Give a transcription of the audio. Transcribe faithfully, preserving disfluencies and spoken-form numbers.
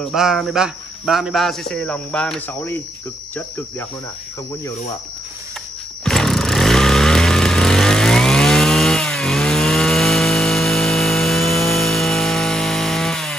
ba mươi ba, ba mươi ba xê xê lòng ba mươi sáu ly, cực chất cực đẹp luôn ạ, à. Không có nhiều đâu ạ.